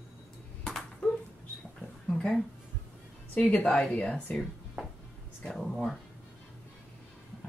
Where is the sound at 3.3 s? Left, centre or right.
Centre.